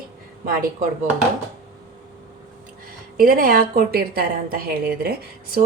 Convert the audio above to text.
ಮಾಡಿ ಕೊಡ್ಬೋದು. ಇದನ್ನು ಯಾಕೆ ಕೊಟ್ಟಿರ್ತಾರೆ ಅಂತ ಹೇಳಿದರೆ, ಸೊ.